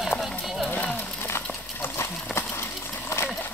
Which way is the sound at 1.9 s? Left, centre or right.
Left.